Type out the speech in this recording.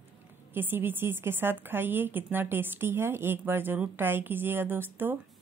किसी भी चीज़ के साथ खाइए, कितना टेस्टी है। एक बार ज़रूर ट्राई कीजिएगा दोस्तों।